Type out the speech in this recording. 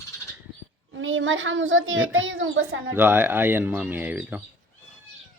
ને ઈ મારે સામું જોતી હોય તઈ જ હું બસાનો. જો આ એન મામી આવી જો.